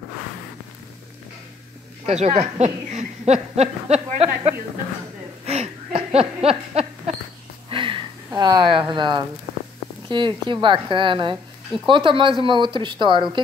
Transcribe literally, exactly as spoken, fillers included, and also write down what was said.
Quer jogar? Aqui. Guardar aqui, o Santo Deus. Ai, Arnaldo, que, que bacana, hein? E conta mais uma outra história. O que